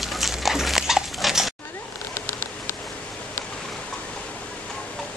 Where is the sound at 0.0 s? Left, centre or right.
Centre.